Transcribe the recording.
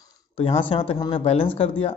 तो यहाँ से यहाँ तक हमने बैलेंस कर दिया।